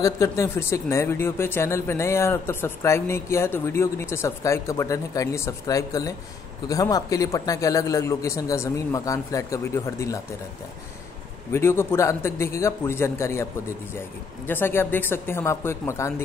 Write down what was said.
स्वागत करते हैं फिर से एक नए वीडियो पे। चैनल पे नए हैं और अब तक सब्सक्राइब नहीं किया है तो वीडियो के नीचे सब्सक्राइब का बटन है, काइंडली सब्सक्राइब कर लें, क्योंकि हम आपके लिए पटना के अलग अलग लोकेशन का ज़मीन, मकान, फ्लैट का वीडियो हर दिन लाते रहते हैं। वीडियो को पूरा अंत तक देखिएगा, पूरी जानकारी आपको दे दी जाएगी। जैसा कि आप देख सकते हैं, हम आपको एक मकान।